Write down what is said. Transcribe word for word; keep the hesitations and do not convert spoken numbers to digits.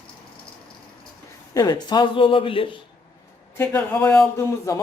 Evet, fazla olabilir. Tekrar havaya aldığımız zaman.